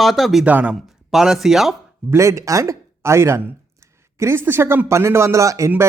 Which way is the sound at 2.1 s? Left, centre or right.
Right.